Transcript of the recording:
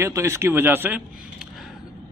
तो इसकी वजह से।